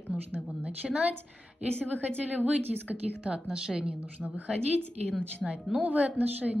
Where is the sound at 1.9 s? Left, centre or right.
Right.